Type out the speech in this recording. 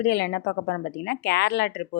வீடியோவில் என்ன பார்க்க போகிறோம் பார்த்தீங்கன்னா, கேரளா ட்ரிப்.